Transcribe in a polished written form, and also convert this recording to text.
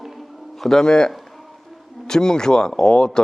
그 다음에 뒷문 교환.